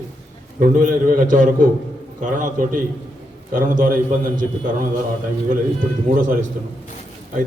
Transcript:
2020 వచ్చే వరకు కరోనా ద్వారా ఇబ్బంది అని చెప్పి కరోనా ద్వారా ఆ టైం ఇవ్వలేదు. ఇప్పుడు ఇది మూడోసారి ఇస్తున్నాం.